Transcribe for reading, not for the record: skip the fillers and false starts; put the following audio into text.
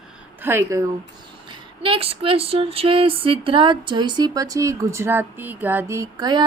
થઈ ગયો. Next question છે, સિદ્ધરાજ જયસિંહ પછી ગુજરાતની ગાદી કયા